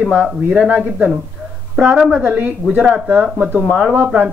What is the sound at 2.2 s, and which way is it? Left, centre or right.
Speech, right.